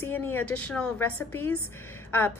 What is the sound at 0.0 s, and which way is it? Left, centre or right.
A woman's voice, centre.